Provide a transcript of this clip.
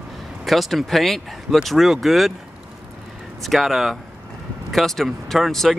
Custom paint, looks real good. It's got a custom turn signal.